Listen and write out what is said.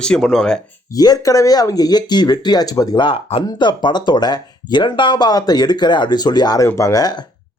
விஷயம் பண்ணுவாங்க. ஏற்கனவே அவங்க இயக்கி வெற்றியாச்சு பார்த்தீங்களா, அந்த படத்தோட இரண்டாம் பாகத்தை எடுக்கிறேன் அப்படின்னு சொல்லி ஆரம்பிப்பாங்க.